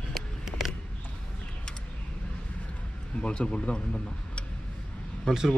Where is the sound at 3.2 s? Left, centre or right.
Left.